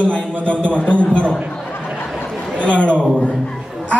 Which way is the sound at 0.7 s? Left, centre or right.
Left.